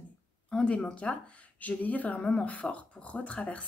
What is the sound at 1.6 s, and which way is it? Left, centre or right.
Speech, left.